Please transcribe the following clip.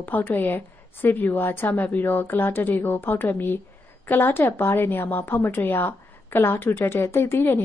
ဖောက်ထွက်ရန်စစ်ဗျူဟာချမှတ်ပြီးတော့ ကုလားတပ်တွေကိုဖောက်ထွက်မည်။ ကုလားတပ်ပါတဲ့နေရာမှာဖောက်မထွက်ရ။ ကုလားထူထပ်တဲ့သိပ်သည်းတဲ့နေ